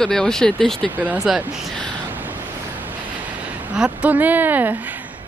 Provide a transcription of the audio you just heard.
で教えてきてください。あとね。